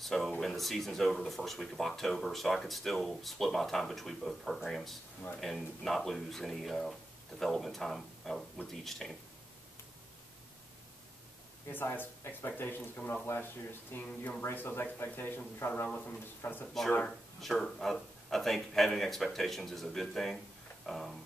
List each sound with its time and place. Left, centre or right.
0.0 s a sound: centre
0.4 s speech: centre
11.7 s speech: left
17.0 s speech: centre